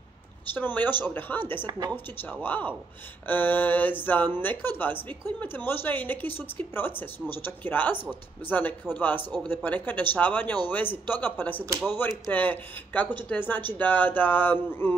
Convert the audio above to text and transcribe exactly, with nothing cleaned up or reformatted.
Što imamo još ovdje? Ha, deset novčića, wow. E, za neke od vas, vi koji imate možda i neki sudski proces, možda čak i razvod za neke od vas ovdje, pa neka dešavanja u vezi toga, pa da se dogovorite kako ćete, znači, da, da